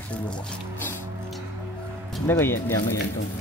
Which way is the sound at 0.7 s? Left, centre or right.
Left.